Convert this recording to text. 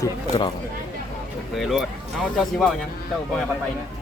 10 กล่อง เคยรวดเอาเจ้าสีว่าหยังเจ้าบ่ให้ไปนะ